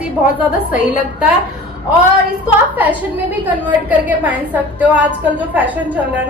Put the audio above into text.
बहुत ज्यादा सही लगता है और इसको आप फैशन में भी कन्वर्ट करके पहन सकते हो। आजकल जो फैशन चल रहा है।